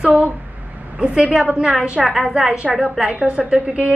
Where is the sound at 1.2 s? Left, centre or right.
Right.